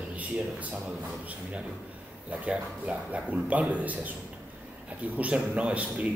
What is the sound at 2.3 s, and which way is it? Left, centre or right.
Speech, right.